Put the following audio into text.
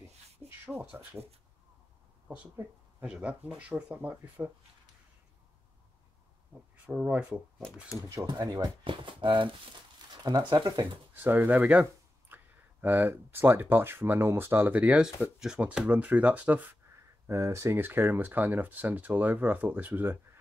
A bit short actually, possibly. Measure that. I'm not sure if that might be for a rifle, might be for something shorter. Anyway, and that's everything. So there we go. Slight departure from my normal style of videos, but just wanted to run through that stuff. Seeing as Kieran was kind enough to send it all over, I thought this was a